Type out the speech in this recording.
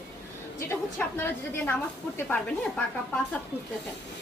যেটা হচ্ছে আপনারা যেটা দিয়ে নামাজ পড়তে পারবেন, হ্যাঁ, পাকা 5 হাত খুঁজতেছেন।